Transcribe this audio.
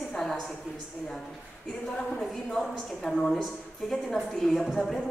Θαλάσσια, κύριε Στελιάτο. Ήδη τώρα έχουν βγει νόρμες και κανόνες και για την ναυτιλία που θα πρέπει.